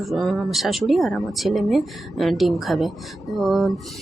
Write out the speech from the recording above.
আমার শাশুড়ি আর আমার ছেলে মেয়ে ডিম খাবে। তো।